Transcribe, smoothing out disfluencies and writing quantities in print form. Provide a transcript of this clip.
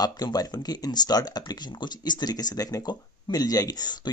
आपके mobile phone की installed application कुछ इस तरीके से देखने को मिल जाएगी। तो।